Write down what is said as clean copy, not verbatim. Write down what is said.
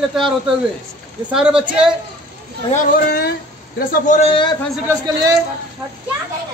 तैयार होते हुए ये सारे बच्चे तैयार हो रहे हैं, ड्रेसअप हो रहे हैं फैंसी ड्रेस के लिए।